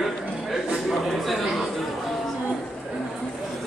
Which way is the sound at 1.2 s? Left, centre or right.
Centre.